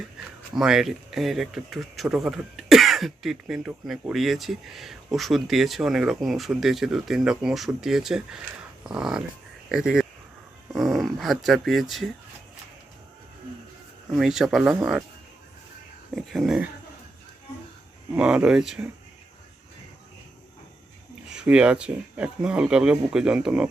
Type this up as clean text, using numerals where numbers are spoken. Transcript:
মায়ের এর একটা ছোটোখাটো ট্রিটমেন্ট ওখানে করিয়েছি, ওষুধ দিয়েছে, অনেক রকম ওষুধ দিয়েছে, 2-3 রকম ওষুধ দিয়েছে। আর এদিকে ভাত চাপিয়েছি, আমি চাপালাম। আর এখানে মা রয়েছে, শুয়ে আছে, এখনো হালকা হালকা বুকে যন্ত্রণা।